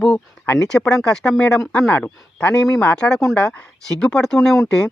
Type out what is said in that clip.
అన్నీ చెప్పడం కష్టం మేడం అన్నాడు. తనేమీ మాట్లాడకుండా సిగ్గుపడుతూనే ఉంటే.